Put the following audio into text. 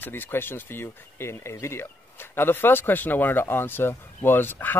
These questions for you in a video. Now, the first question I wanted to answer was, how